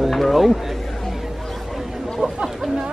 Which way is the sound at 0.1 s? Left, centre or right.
Centre.